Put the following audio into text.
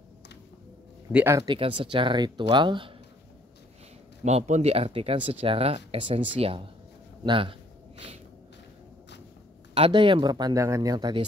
Diartikan secara ritual maupun diartikan secara esensial. Nah, ada yang berpandangan yang tadi